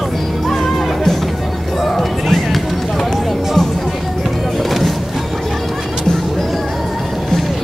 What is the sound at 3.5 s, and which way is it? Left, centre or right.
Music, centre.